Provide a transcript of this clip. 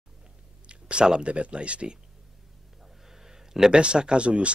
Psalam 19. Nebesa kazuju.